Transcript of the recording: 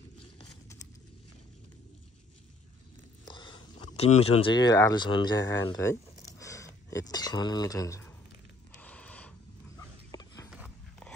कति मिठो हुन्छ कि आलुसँग मिसाएर खायो भने त है, यतिसम्म नै मिठो हुन्छ।